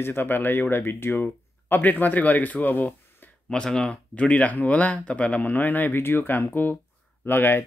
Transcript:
चाहिँ तपाईँहरूलाई एउटा भिडियो अपडेट मात्रै गरेको छु। अब मसँग जोडिराख्नु होला, तपाईँहरूलाई म नयाँ नयाँ भिडियो कामको लगायत।